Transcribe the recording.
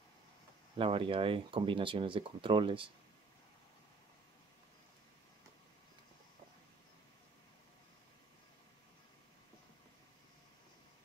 La variedad de combinaciones de controles.